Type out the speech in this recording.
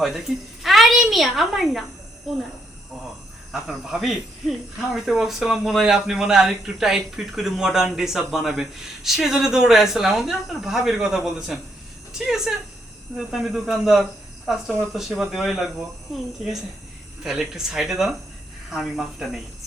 হয় দেখি। আরে মিয়া, আমার না, ওনার। ও, আপনার ভাবি? আমি তো ভাবছিলাম মনে হয় আপনি মনে হয় আরেকটু টাইট ফিট করে modern dress up বানাবেন, সেজন্য দৌড়ে আসছিলাম। আপনি আপনার ভাবির কথা বলতেছেন। ঠিক আছে, যেহেতু আমি দোকানদার, কাস্টমার তো সেবা দেওয়াই লাগবো। ঠিক আছে, তাহলে একটু সাইডে দাঁড়ান, আমি মাপটা নেই।